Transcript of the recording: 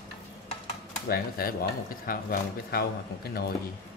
Các bạn có thể bỏ một cái thau vào một cái thau hoặc một cái nồi gì.